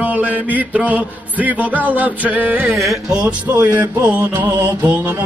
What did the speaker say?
Ле Митро, сиво галавче, од што е болно, болно.